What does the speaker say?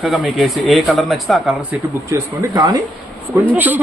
చక్కగా మీకు ఏ కలర్ నచ్చితే ఆ colour set book చేసుకోండి. కానీ కొంచెం.